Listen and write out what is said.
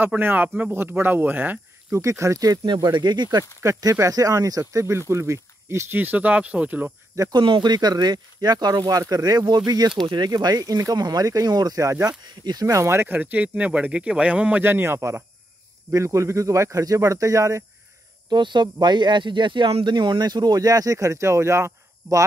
अपने आप में बहुत बड़ा वो है, क्योंकि खर्चे इतने बढ़ गए कि इकट्ठे पैसे आ नहीं सकते बिल्कुल भी। इस चीज़ से तो आप सोच लो, देखो नौकरी कर रहे या कारोबार कर रहे, वो भी ये सोच रहे कि भाई इनकम हमारी कहीं और से आ जा, इसमें हमारे खर्चे इतने बढ़ गए कि भाई हमें मज़ा नहीं आ पा रहा बिल्कुल भी, क्योंकि भाई खर्चे बढ़ते जा रहे। तो सब भाई ऐसी जैसी आमदनी होना शुरू हो जाए ऐसे खर्चा हो जा। बाहर।